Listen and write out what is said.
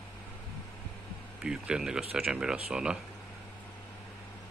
Büyüklerini de göstereceğim biraz sonra.